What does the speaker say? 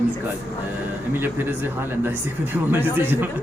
Müzikal. Emilia Perez'i halen daha izleyemedim, onu izleyeceğim.